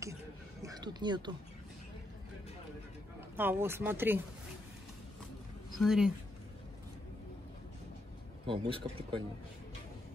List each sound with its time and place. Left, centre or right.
0.0 s a sound: centre
3.3 s speech: centre
5.8 s speech: centre
8.5 s speech: centre